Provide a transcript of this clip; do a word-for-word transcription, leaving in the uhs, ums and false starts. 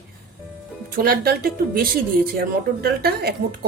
ছোলার ডালটা একটু বেশি দিয়েছি আর মটর ডালটা এক মুঠ।